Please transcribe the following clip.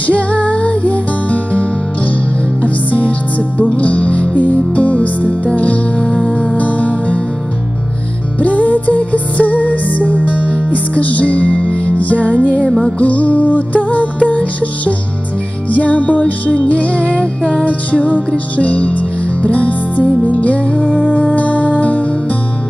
А в сердце боль и пустота. Приди к Иисусу и скажи: я не могу так дальше жить, я больше не хочу грешить, прости меня.